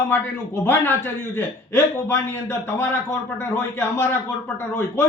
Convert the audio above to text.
માટેનું કૌભાંડ આચર્યું છે. એ કૌભાંડની અંદર તમારા કોર્પોરેટર હોય કે અમારા કોર્પોરેટર હોય, કોઈ